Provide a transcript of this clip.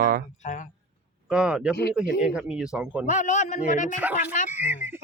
ใครบ้าง ก็เดี๋ยวพรุ่งนี้ก็เห็นเองครับมีอยู่สองคน ว่าโลดมันบ่ได้แม่นความลับ